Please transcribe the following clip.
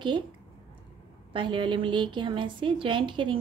के पहले वाले में लेके हम ऐसे ज्वाइंट करेंगे।